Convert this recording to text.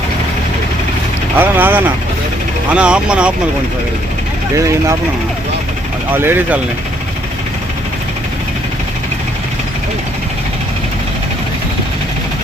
ఆగనా ఆగనా అన్న, ఆపమని ఆపమని కొంచెం. ఏం ఆపనా ఆ లేడీస్ వాళ్ళని.